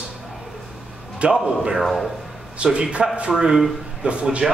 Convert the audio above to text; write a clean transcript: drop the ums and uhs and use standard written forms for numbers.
Double barrel. So if you cut through the flagellum,